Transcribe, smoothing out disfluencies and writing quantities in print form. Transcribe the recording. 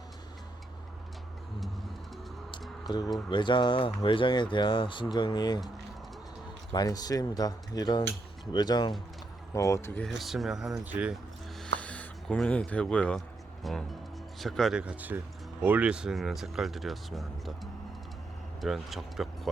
그리고 외장에 대한 신경이 많이 쓰입니다. 이런 외장 어떻게 했으면 하는지 고민이 되고요. 색깔이 같이 어울릴 수 있는 색깔들이었으면 합니다. 이런 적벽과.